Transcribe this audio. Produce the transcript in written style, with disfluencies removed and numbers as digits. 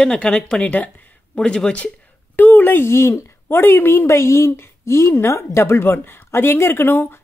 நான் கனெக்ட் பண்ணிட்டேன், முடிஞ்சு போச்சு. டூவில் ene. What you mean by ene? ஈன்னா double bond. அது எங்கே இருக்கணும்?